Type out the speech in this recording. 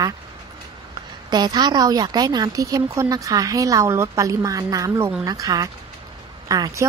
แต่ถ้าเราอยากได้น้ำที่เข้มข้นนะคะ ให้เราลดปริมาณน้ำลงนะคะ เคี่ยว